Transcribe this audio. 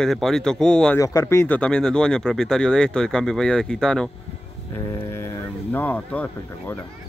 De Pablito Cuba, de Oscar Pinto, también del dueño, el propietario de esto, del Camping Bahía de Gitano. No, todo espectacular.